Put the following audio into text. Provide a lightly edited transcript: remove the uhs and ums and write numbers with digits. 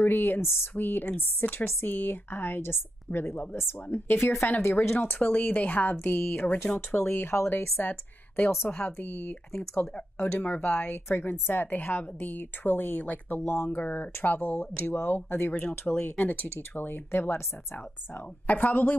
Fruity and sweet and citrusy. I just really love this one. If you're a fan of the original Twilly, they have the original Twilly holiday set. They also have the, I think it's called Eau de Merveille fragrance set. They have the Twilly, like the longer travel duo of the original Twilly and the Tutti Twilly. They have a lot of sets out, so I probably